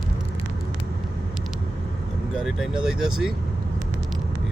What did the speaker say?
আমি গাড়ি টাইনা যাইতেছি।